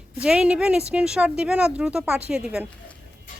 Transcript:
যেই নেবেন স্ক্রিনশট দিবেন আর দ্রুত পাঠিয়ে দিবেন।